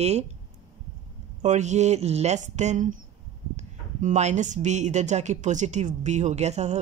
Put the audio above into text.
और ये less than minus B इधर जाके पॉजिटिव बी हो गया था।